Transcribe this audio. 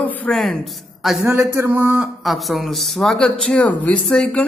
Friends, આજના લેક્ચરમાં આપ સૌનું સ્વાગત છે. વિષય.